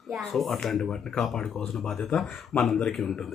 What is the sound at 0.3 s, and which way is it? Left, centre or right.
Speech, centre.